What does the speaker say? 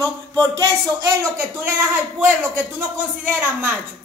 Porque eso es lo que tú le das al pueblo, que tú no consideras macho.